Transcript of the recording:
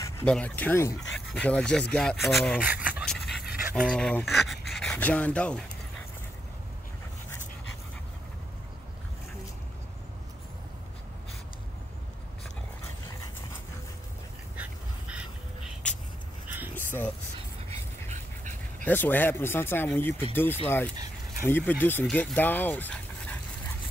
But I can't because I just got John Doe. It sucks. That's what happens sometimes when you produce, like, when you're producing good dogs.